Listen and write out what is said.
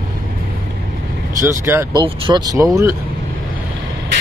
Just got both trucks loaded.